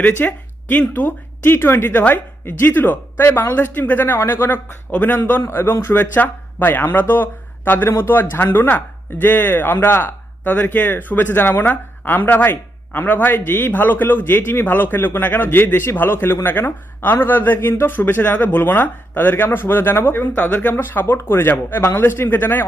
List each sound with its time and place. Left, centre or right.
0.0 s a man's voice: left